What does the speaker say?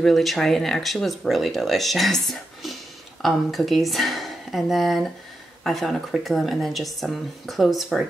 Really try it, and it actually was really delicious. Cookies. And then I found a curriculum and then just some clothes for a